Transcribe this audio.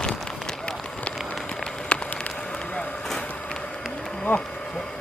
โอ้